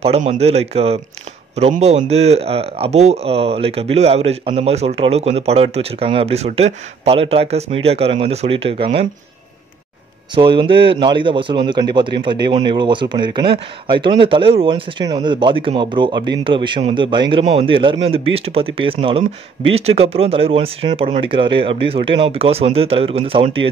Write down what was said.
படம் வந்து லைக் ரொம்ப வந்து above like below average அந்த மாதிரி சொல்கிற அளவுக்கு வந்து படம் எடுத்து வச்சிருக்காங்க அப்படின்னு சொல்லிட்டு பல ட்ராக்கர்ஸ் மீடியாக்காரங்க வந்து சொல்லிட்டு இருக்காங்க. ஸோ இது வந்து நாளைக்கு தான் வசூல் வந்து கண்டிப்பாக தெரியும், டே 1 எவ்வளோ வசூல் பண்ணியிருக்குன்னு. அது தொடர்ந்து தலைவர் 116 வந்து அது பாதிக்குமா ப்ரோ அப்படின்ற விஷயம் வந்து பயங்கரமாக வந்து எல்லாருமே வந்து பீஸ்ட் பற்றி பேசினாலும் பீஸ்ட்டுக்கு அப்புறம் தலைவர் 116 படம் நடிக்கிறாரு அப்படின்னு சொல்லிட்டு, ஏன்னா because வந்து தலைவருக்கு வந்து 70.